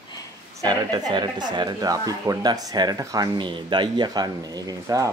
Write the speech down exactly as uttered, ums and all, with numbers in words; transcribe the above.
සැරට සැරට සැරට අපි පොඩ්ඩක් සැරට කන්නේ, දයිය කන්නේ. ඒක නිසා.